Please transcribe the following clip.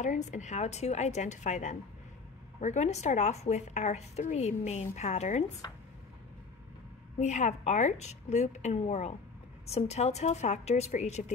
Patterns and how to identify them. We're going to start off with our three main patterns. We have arch, loop, and whorl. Some telltale factors for each of